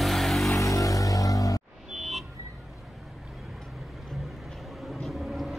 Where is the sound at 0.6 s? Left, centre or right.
Left.